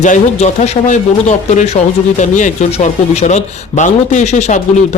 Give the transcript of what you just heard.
যাই হোক, যথাসময়ে বন দপ্তরের সহযোগিতা নিয়ে একজন সর্প বিশারদ বাংলোতে এসে সাপগুলি উদ্ধার।